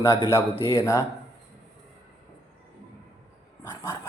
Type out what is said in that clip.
नादी लागू ते ना. मार मार.